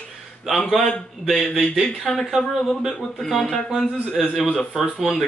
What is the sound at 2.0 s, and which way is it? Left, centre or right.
Speech, centre.